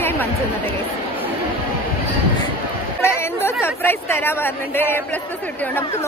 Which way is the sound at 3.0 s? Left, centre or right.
Centre.